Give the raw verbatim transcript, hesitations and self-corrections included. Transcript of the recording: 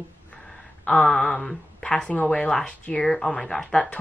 Um, passing away last year. Oh my gosh, that